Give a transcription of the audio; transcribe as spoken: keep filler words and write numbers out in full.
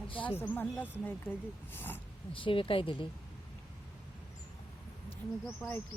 असं म्हणलंच नाही कधी. शिवी काय दिली? आम्ही गप्प ऐकलं.